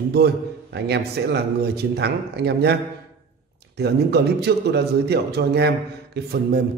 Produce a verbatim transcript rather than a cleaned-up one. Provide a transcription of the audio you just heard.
Chúng tôi, anh em sẽ là người chiến thắng anh em nhé. Thì ở những clip trước tôi đã giới thiệu cho anh em cái phần mềm.